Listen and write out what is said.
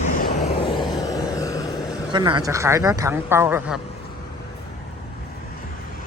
ก็น่าจะขายแต่ถังเปล่าแล้วครับ